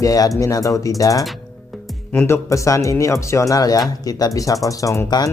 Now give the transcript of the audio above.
Biaya admin atau tidak. Untuk pesan ini opsional ya, kita bisa kosongkan.